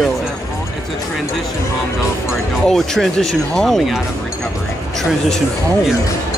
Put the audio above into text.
It's a transition home, though, for adults. Oh, a transition home. Coming out of recovery. Transition home. Yeah.